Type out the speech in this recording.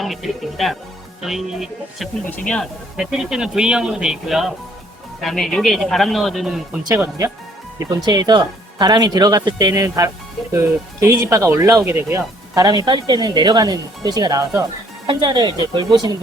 매트리스입니다. 저희 제품 보시면 매트리스는 V형으로 되어 있고요. 그다음에 이게 이제 바람 넣어주는 본체거든요. 이 본체에서 바람이 들어갔을 때는 그 게이지바가 올라오게 되고요. 바람이 빠질 때는 내려가는 표시가 나와서 환자를 이제 돌보시는